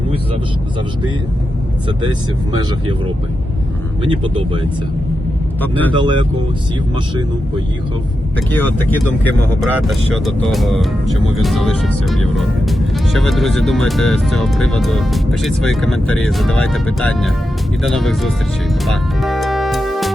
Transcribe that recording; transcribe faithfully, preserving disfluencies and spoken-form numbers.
Чомусь завж- завжди це десь в межах Європи. Мені подобається. Тобто Недалеко, сів в машину, поїхав. Такі от такі думки мого брата щодо того, чому він залишився в Європі. Що ви, друзі, думаєте з цього приводу? Пишіть свої коментарі, задавайте питання і до нових зустрічей. Па-па!